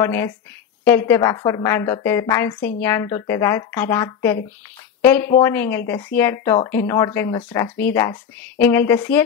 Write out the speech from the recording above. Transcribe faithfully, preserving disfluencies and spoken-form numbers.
Él te va formando, te va enseñando, te da carácter. Él pone en el desierto en orden nuestras vidas. En el desierto.